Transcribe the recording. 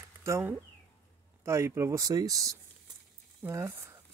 Então, tá aí para vocês, né?